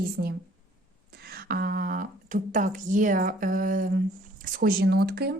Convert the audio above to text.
Різні. Тут так, є схожі нотки.